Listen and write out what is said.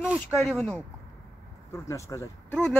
Внучка или внук? Трудно сказать. Трудно.